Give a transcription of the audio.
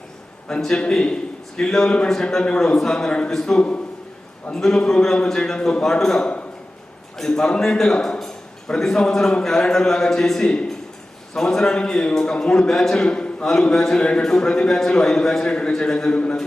అని చెప్పి skill development సెంటర్ని కూడా ఉత్సాహంగా నడిపిస్తూ అందులో ప్రోగ్రాంలు చేయడంతో పాటుగా అది పర్మనెంట్గా ప్రతి సంవత్సరం క్యాలెండర్ లాగా చేసి సంవత్సరానికి ఒక 3 బ్యాచ్లు 4 బ్యాచ్లు అయ్యేటట్టు ప్రతి బ్యాచ్లో 5 బ్యాచ్లు అయ్యేటట్టుగా చేయడం జరుగుతున్నది.